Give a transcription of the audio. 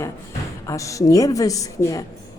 Aż nie wyschnie.